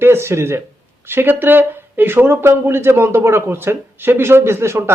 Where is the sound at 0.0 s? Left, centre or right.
Right.